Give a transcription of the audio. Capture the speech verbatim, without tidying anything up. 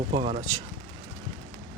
Ufak anaç.